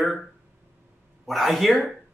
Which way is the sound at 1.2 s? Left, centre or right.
Centre.